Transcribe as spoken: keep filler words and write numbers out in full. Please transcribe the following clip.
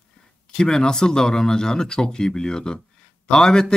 Kime nasıl davranacağını çok iyi biliyordu. Davette.